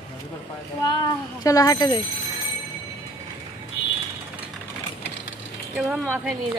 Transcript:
চলো হাঁটে যাই। এবার মাথায় নিয়ে।